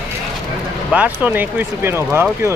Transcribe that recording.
1221 રૂપિયાનો ભાવ થયો.